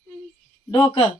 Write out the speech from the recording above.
डोकं.